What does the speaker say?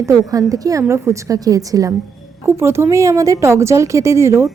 তো ওখান থেকেই আমরা ফুচকা খেয়েছিলাম। খুব প্রথমেই আমাদের টক জল খেতে দিল।